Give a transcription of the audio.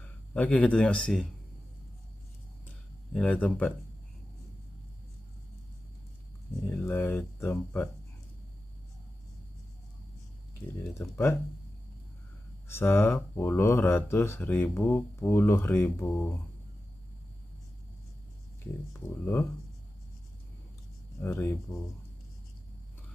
Okey, kita tengok C. Nilai tempat. Nilai tempat. Okey, nilai tempat. 10, ratus, ribu, puluh ribu. Okey, puluh ribu.